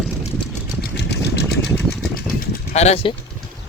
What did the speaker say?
સારા છે.